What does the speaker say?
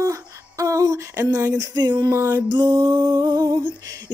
Oh, and I can feel my blood.